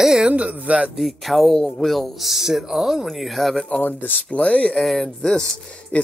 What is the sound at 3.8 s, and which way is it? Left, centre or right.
Speech, left.